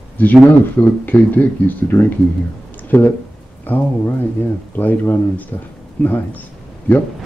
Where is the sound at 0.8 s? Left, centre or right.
Left.